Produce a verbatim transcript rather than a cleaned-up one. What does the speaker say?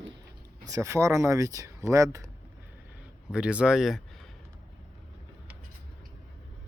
Ця фара навіть L E D вирізає.